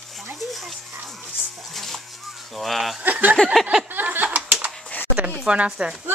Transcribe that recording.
Why do you guys have this stuff? So, Before and after.